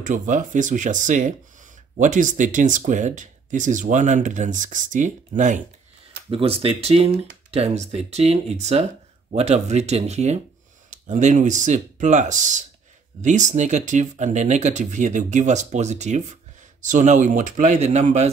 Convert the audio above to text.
Over, first we shall say, what is 13 squared? This is 169, because 13 times 13, it's what I've written here. And then we say plus this negative and the negative here, they'll give us positive. So now we multiply the numbers.